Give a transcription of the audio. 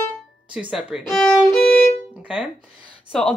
Two separated. Okay? So I'll